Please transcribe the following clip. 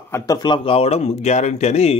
Utter flop కావడం guarantee అని.